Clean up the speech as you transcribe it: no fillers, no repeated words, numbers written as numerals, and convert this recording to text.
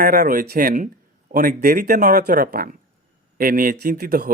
মায়েরা রয়েছেন অনেক দেরিতে নড়াচড়া পান, এ নিয়ে চিন্তিত।